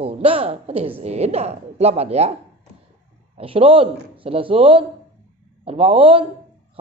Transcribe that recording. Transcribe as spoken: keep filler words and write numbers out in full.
Tis'ina. Delapan ya. Ashrun, salasun, arba'un.